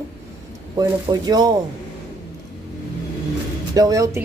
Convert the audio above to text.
Bueno, pues yo lo voy a utilizar.